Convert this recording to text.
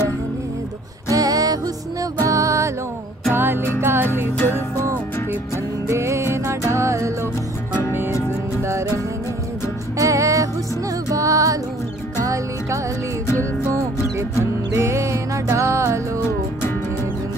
रहने दो। ऐ हुस्न वालों काली काली जुल्फों के फंदे न डालो, हमें जिंदा रहने दो। ऐ हुस्न वालों काली काली जुल्फों के फंदे न डालो, हमें।